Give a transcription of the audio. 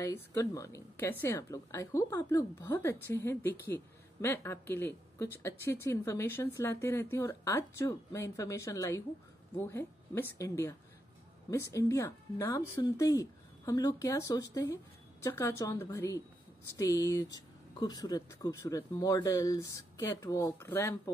Guys, good morning. कैसे हैं आप लोग? I hope आप लोग बहुत अच्छे हैं। देखिए, मैं आपके लिए कुछ अच्छी अच्छी इंफॉर्मेशंस लाते रहती हूँ और आज जो मैं इंफॉर्मेशन लाई हूँ वो है मिस इंडिया। मिस इंडिया नाम सुनते ही हम लोग क्या सोचते हैं? चकाचौंध भरी स्टेज, खूबसूरत खूबसूरत models, catwalk, ramp.